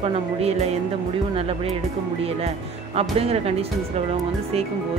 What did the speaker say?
பண்ண முடியலை, எந்த முடிவும் நல்லபடியாக எடுக்க முடியலை அப்படிங்கிற கண்டிஷன்ஸில் உள்ளவங்க வந்து சேர்க்கும் போது.